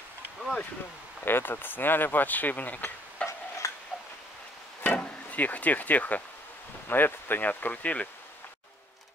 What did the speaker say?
Этот сняли подшипник. Тихо, тихо, тихо. На этот-то не открутили.